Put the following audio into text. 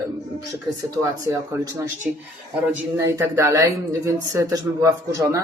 Przykre sytuacje, okoliczności rodzinne i tak dalej, więc też bym była wkurzona.